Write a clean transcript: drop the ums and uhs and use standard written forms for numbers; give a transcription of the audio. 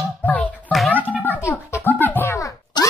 Mãe, foi ela que me mordeu. É culpa dela.